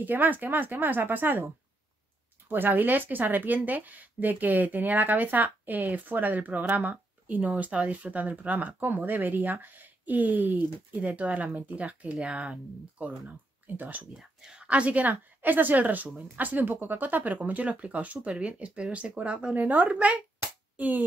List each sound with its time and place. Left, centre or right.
0.0 s speech: right
2.5 s speech: right
9.8 s speech: right
13.0 s speech: right
14.1 s a woman's voice: centre
20.3 s a sound: right